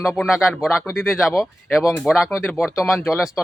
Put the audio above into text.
অন্নপূর্ণাঘাট বরাক নদীতে যাব এবং বরাক নদীর বর্তমান জলস্তর।